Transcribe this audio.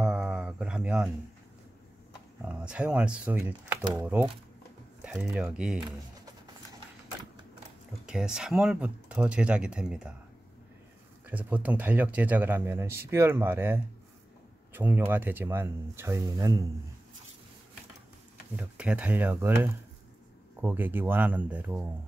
하면 사용할 수 있도록 달력이 이렇게 3월부터 제작이 됩니다. 그래서 보통 달력 제작을 하면은 12월 말에 종료가 되지만 저희는 이렇게 달력을 고객이 원하는 대로.